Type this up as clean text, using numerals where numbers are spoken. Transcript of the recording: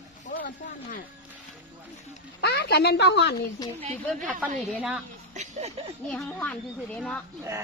โอ้ยซ่อนให้ ป้าดกันแม่นบ่ฮ้อนนี่สิเบิ่งคักปานนี้เด้เนาะ นี่ห้องฮ้อนซื่อๆเด้เนาะ